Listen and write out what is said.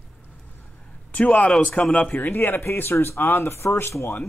Two autos coming up here. Indiana Pacers on the first one.